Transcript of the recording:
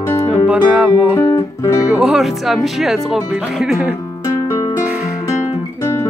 ბრავო. ორ წამში აწყობილი.